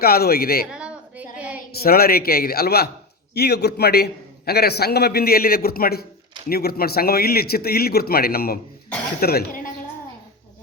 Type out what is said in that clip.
ಹಾದು ಹೋಗಿದೆ, ಸರಳ ರೇಖೆಯಾಗಿದೆ ಅಲ್ವಾ? ಈಗ ಗುರ್ತು ಮಾಡಿ. ಹಂಗಾರೆ ಸಂಗಮ ಬಿಂದು ಎಲ್ಲಿದೆ ಗುರ್ತು ಮಾಡಿ. ನೀವು ಗುರ್ತು ಮಾಡಿ. ಸಂಗಮ ಇಲ್ಲಿ ಗುರ್ತು ಮಾಡಿ ನಮ್ಮ ಚಿತ್ರದಲ್ಲಿ. ಕಿರಣಗಳ.